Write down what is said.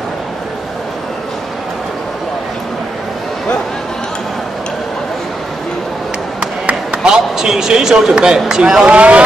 好，请选手准备，请放音乐。